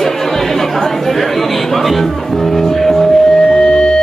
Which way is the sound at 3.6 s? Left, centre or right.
Left.